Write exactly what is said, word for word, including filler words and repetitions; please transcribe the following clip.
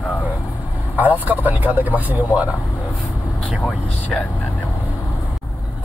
うん、アラスカとかに行かんだけマシに思わな。うん、基本一緒やんな、でも。